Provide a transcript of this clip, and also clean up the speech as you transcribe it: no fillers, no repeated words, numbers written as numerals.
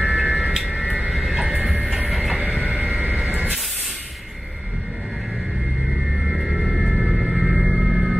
(no speech)